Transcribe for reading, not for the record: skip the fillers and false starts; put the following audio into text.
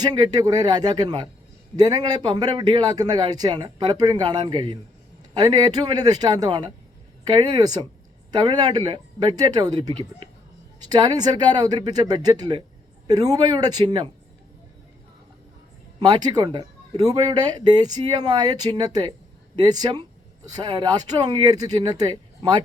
കെട്ടിയ കുറേ രാജാക്കന്മാർ ജനങ്ങളെ പമ്പരവിഡ്ഢികളാക്കുന്ന കാഴ്ചയാണ് പലപ്പോഴും കാണാൻ കഴിയുന്നത്. അതിന്റെ ഏറ്റവും വലിയ ദൃഷ്ടാന്തമാണ് കഴിഞ്ഞ ദിവസം തമിഴ്നാട്ടിൽ ബഡ്ജറ്റ് അവതരിപ്പിക്കപ്പെട്ടു. സ്റ്റാലിൻ സർക്കാർ അവതരിപ്പിച്ച ബഡ്ജറ്റിൽ രൂപയുടെ ചിഹ്നം മാറ്റിക്കൊണ്ട് രൂപയുടെ ദേശീയമായ ചിഹ്നത്തെ, രാഷ്ട്രം അംഗീകരിച്ച ചിഹ്നത്തെ മാറ്റി.